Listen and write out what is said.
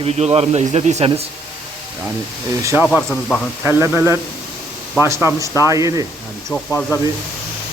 Videolarımda izlediyseniz yani şey yaparsanız bakın tellemeler başlamış daha yeni. Yani çok fazla bir.